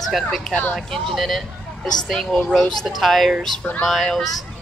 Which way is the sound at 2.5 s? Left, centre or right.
Centre.